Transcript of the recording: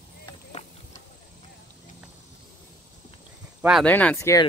Wow, they're not scared.